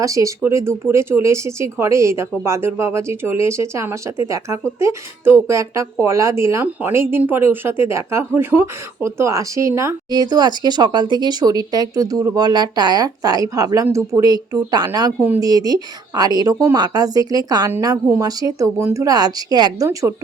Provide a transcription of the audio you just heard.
শেষ করে দুপুরে চলে এসেছি ঘরে। এই দেখো বাদর বাবাজি চলে এসেছে আমার সাথে দেখা করতে। তো ওকে একটা কলা দিলাম। অনেক দিন পরে ওর সাথে দেখা হলো, ও তো আসেই না। যেহেতু আজকে সকাল থেকে শরীরটা একটু দুর্বল আর টায়ার্ড, তাই ভাবলাম দুপুরে একটু টানা ঘুম দিয়ে দিই। আর এরকম আকাশ দেখলে কান্না ঘুম আসে। তো বন্ধুরা, আজকে একদম ছোট্ট।